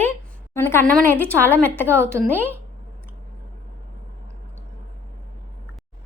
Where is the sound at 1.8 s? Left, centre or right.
Centre.